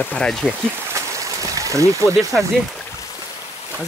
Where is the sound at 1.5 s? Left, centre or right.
Right.